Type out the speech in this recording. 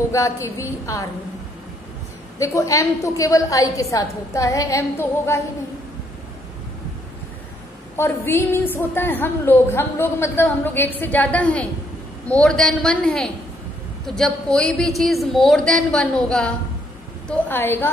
होगा कि we are में। देखो एम तो केवल आई के साथ होता है, एम तो होगा ही नहीं। और we means होता है हम लोग, हम लोग मतलब हम लोग एक से ज्यादा हैं, more than one है। तो जब कोई भी चीज more than one होगा तो आएगा।